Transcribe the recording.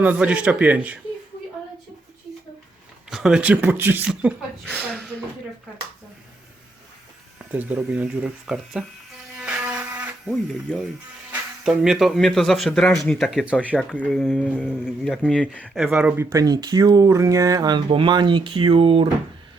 Na 25. Szlifuj, ale cię pocisnął. Ale cię pocisnął. Chodź, patrz, będzie dziurę w kartce. To jest do robienia dziurek w kartce? Oj, oj, oj. To mnie to zawsze drażni takie coś, jak mi Ewa robi pedicure, nie? Albo manicure.